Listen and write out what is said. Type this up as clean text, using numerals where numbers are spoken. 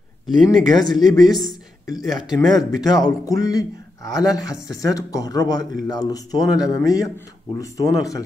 لأن جهاز ال ABS الاعتماد بتاعه الكلي على الحساسات الكهرباء اللي على الاسطوانة الأمامية والاسطوانة الخلفية.